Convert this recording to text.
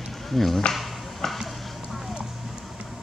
Anyway.